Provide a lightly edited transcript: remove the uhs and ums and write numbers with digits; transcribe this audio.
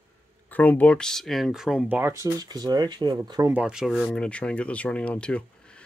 Chromebooks and Chromeboxes, because I actually have a Chromebox over here I'm going to try and get this running on too.